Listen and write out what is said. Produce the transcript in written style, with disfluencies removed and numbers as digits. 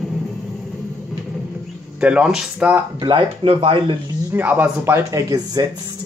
Der Launch Star bleibt eine Weile liegen, aber sobald er gesetzt